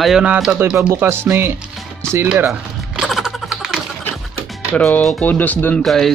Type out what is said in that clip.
Ayaw na ata ito ipabukas ni seller ah. Pero kudos dun kay